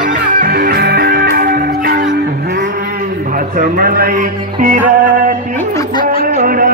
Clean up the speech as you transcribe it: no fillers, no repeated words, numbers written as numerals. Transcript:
भाछ मलाई पिराती।